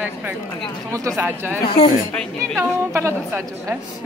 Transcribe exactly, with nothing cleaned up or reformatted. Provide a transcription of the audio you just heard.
Prego, prego. Sono molto saggia, eh. No, ho parlato saggio, eh.